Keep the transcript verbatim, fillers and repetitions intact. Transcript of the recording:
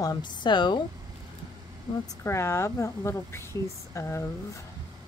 So let's grab a little piece of